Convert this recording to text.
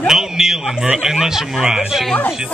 No kneeling, unless you're Mirage.